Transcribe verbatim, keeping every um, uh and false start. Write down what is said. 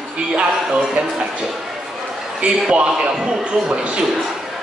基安罗天大将，伊跋著父子回首。